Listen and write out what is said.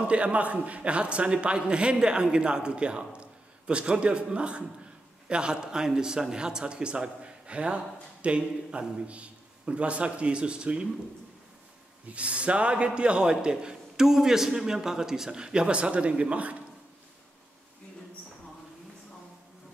Er machen? Er hat seine beiden Hände angenagelt gehabt. Was konnte er machen? Sein Herz hat gesagt, Herr, denk an mich. Und was sagt Jesus zu ihm? Ich sage dir heute, du wirst mit mir im Paradies sein. Ja, was hat er denn gemacht?